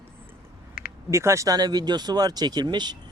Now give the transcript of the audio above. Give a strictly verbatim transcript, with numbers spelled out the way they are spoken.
Birkaç tane videosu var çekilmiş.